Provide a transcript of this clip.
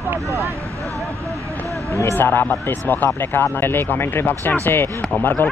Nisar Ahmad इस मुकाबले का commentary box से उमर गुल।